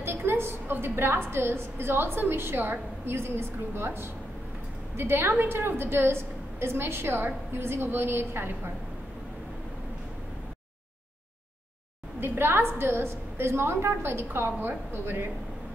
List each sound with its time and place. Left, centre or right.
0.0 s a woman's voice: right
12.2 s a woman's voice: right